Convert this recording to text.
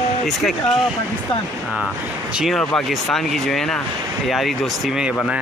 इसका पाकिस्तान। हाँ, चीन और पाकिस्तान की जो है ना यारी दोस्ती में ये बना है।